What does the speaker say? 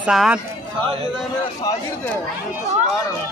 साथ। मेरा शागिर्द है, मैं उसको सिखा रहा हूँ।